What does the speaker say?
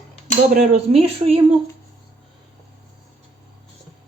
Добре розмішуємо.